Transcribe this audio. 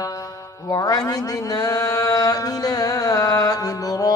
وعهدنا إلى إبراهيم.